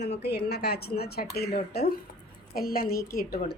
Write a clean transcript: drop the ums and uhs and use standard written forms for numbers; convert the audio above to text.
നമുക്ക് എണ്ണ കാച്ചുന്ന ചട്ടിയിലോട്ട് എല്ലാം നീക്കിയിട്ട് കൊടുക്കാം.